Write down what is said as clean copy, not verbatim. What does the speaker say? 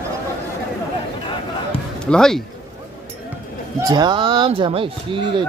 ल है, झ्याम झ्याम है सिधै।